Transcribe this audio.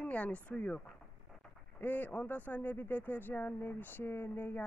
Yani su yok. Ondan sonra ne bir deterjan, ne bir şey, ne.